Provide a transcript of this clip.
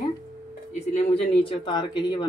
इसलिए मुझे नीचे उतार के ही।